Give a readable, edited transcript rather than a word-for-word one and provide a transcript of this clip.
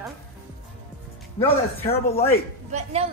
No, that's terrible light. But no.